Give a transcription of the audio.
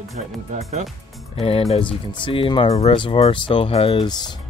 Tighten it back up. And as you can see, my reservoir still has